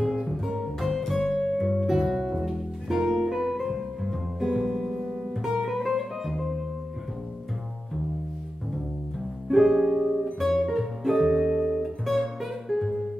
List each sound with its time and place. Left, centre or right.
0.0 s music: right
0.6 s music: centre
3.1 s music: centre
9.5 s music: centre